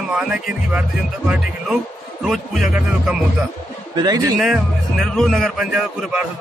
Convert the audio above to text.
माना कि इनकी भारतीय जनता पार्टी के लोग रोज पूजा करते तो कम होता। विधायक जी, जिनने निर्विरोध नगर पंचायत पूरे पार्षद।